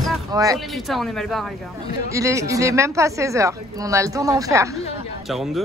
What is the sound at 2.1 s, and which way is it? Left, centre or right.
A woman's voice, centre.